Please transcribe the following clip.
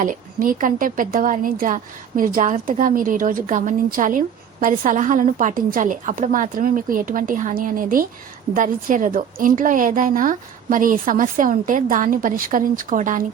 మీకంటే పెద్దవారిని మీరు జాగ్రత్తగా మీరు ఈరోజు గమనించాలి. వారి సలహాలను పాటించాలి. అప్పుడు మాత్రమే మీకు ఎటువంటి హాని అనేది దరిచేరదు. ఇంట్లో ఏదైనా మరి సమస్య ఉంటే దాన్ని పరిష్కరించుకోవడానికి.